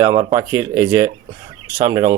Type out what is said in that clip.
আমার পাখির এই যে সামনের অংশ।